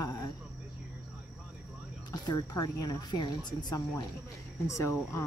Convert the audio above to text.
a third party interference in some way. And so